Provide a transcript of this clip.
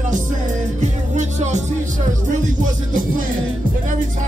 I'm saying, getting rich off t-shirts really wasn't the plan. But every time.